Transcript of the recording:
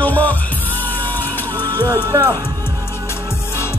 Up. Yeah.